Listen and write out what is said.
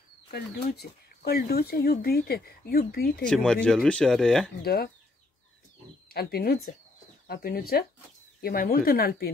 Călduțe, călduțe, iubite, iubite, Ce iubite. Mărgeluș are ea? Da. Alpinuță. Alpinuță? E mai mult în alpin.